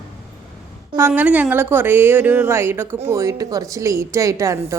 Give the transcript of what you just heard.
അങ്ങനെ ഞങ്ങൾ കുറേ ഒരു റൈഡൊക്കെ പോയിട്ട് കുറച്ച് ലേറ്റ് ആയിട്ടാണ് കേട്ടോ.